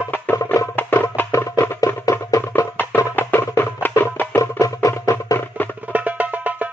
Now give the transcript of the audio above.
(no speech)